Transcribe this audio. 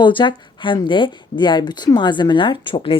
Olacak hem de diğer bütün malzemeler çok lezzetli.